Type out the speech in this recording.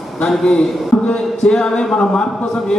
దానికి చేయాలి. మన మార్పు కోసం ఏ